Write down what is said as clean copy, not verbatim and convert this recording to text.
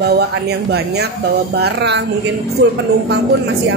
Bawaan yang banyak, bawa barang, mungkin full penumpang pun masih.